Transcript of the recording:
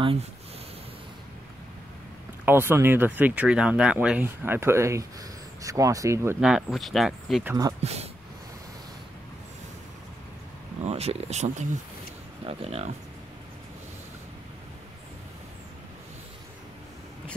Also near the fig tree down that way, I put a squash seed with that, which that did come up. I want to show you guys something. Okay, now.